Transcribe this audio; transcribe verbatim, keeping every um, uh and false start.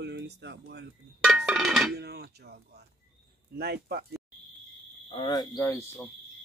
When it start boiling up, you know what you are going. Night pot. Alright guys, so.